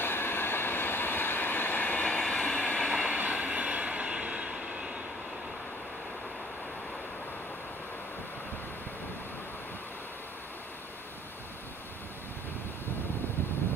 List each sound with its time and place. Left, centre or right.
0.0 s train: left
2.0 s train: centre
2.9 s train: right